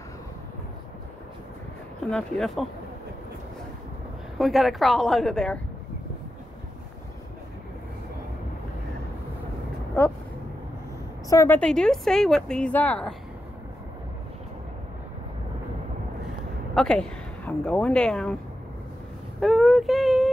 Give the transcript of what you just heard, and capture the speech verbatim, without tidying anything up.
Isn't that beautiful? We gotta crawl out of there. Oh, sorry, but they do say what these are. Okay, I'm going down. Okay.